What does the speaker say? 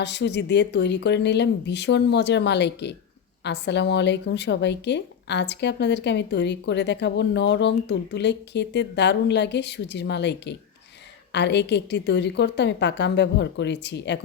আর সুজি দিয়ে তৈরি করে নিলাম ভীষণ মজার মালাই কেক। আসসালামু আলাইকুম সবাইকে। আজকে আপনাদেরকে আমি তৈরি করে দেখাবো নরম তুলতুলে খেতে দারুণ লাগে সুজির মালাই কেক। আর এই কেকটি তৈরি করতে আমি পাকাম ব্যবহার করেছি। এখন।